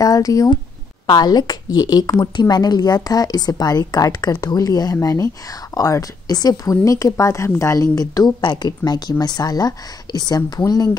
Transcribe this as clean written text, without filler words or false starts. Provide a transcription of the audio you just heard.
डाल रही हूँ। पालक ये एक मुट्ठी मैंने लिया था, इसे बारीक काट कर धो लिया है मैंने। और इसे भूनने के बाद हम डालेंगे 2 पैकेट मैगी मसाला। इसे हम भून लेंगे।